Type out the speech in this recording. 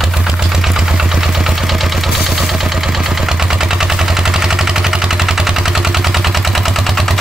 (no speech)